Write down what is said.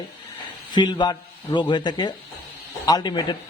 ফিলবার্ড রোগ হয়ে থাকে, আলটিমেটেড।